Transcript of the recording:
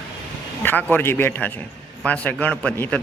ઠાકોરજી બેઠા છે, પાસે ગણપતિ. તો.